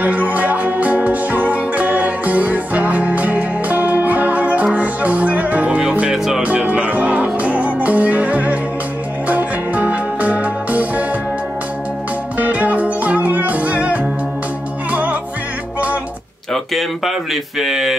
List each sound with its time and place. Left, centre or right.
0.0 s music: right
6.1 s music: centre
6.4 s music: centre
12.4 s music: right
16.7 s a sound: centre